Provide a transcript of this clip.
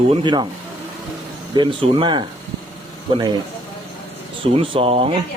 0พี่น้อง เด่น0มา วันไหน02